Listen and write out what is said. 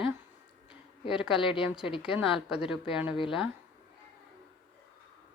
ഈ ഒരു കലേഡിയം ചെടിക്ക് 40 രൂപയാണ് വില.